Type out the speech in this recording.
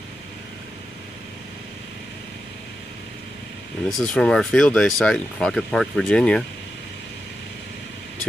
And this is from our field day site in Crockett Park, Virginia.